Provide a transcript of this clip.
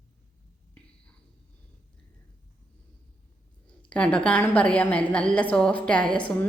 കണ്ടോ, കാണുമ്പോൾ അറിയാൻ മേലെ നല്ല സോഫ്റ്റായ.